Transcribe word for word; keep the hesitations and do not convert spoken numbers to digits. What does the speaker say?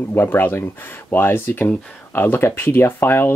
Web browsing wise, you can uh, look at P D F files.